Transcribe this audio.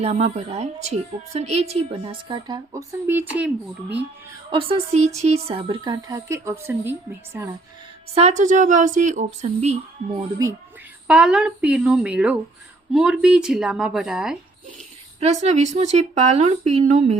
જિલ્લામાં ભરાય છે? ઓપ્શન એ છે બનાસકાંઠા, ઓપ્શન બી છે મોરબી, ઓપ્શન સી છે સાબરકાંઠા કે ઓપ્શન ડી મહેસાણા. સાચો જવાબ આવશે ઓપ્શન બી મોરબી. પાલણ પીરનો મેળો મોરબી જિલ્લામાં ભરાય. પ્રશ્ન 20મો છે, પાલણ પીરનો મેળો.